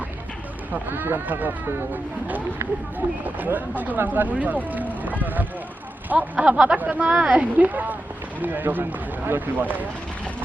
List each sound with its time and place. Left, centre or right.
0.9 s speech: right
6.7 s speech: right